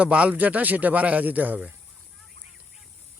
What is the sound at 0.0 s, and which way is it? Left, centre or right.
Speech, right.